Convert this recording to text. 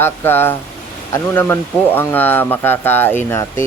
Ano naman po ang makakain natin?